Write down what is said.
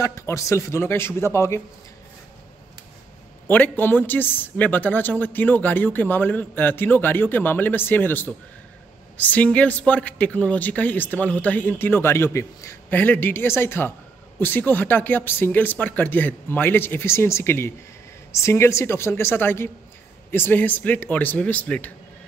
और सेल्फ दोनों का ही सुविधा पाओगे। और एक कॉमन चीज़ मैं बताना चाहूँगा, तीनों गाड़ियों के मामले में सेम है दोस्तों। Single spark technology का ही इस्तेमाल होता है इन तीनों गाड़ियों पे। पहले DTSI था, उसी को हटा के आप सिंगल स्पार्क कर दिया है माइलेज एफिशिएंसी के लिए। Single seat option के साथ आएगी, इसमें है स्प्लिट और इसमें भी स्प्लिट।